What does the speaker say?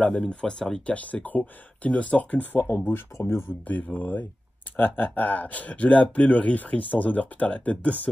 Même une fois servi, cache ses crocs, qui ne sort qu'une fois en bouche pour mieux vous dévorer. Je l'ai appelé le riz frit sans odeur. Putain, la tête de ce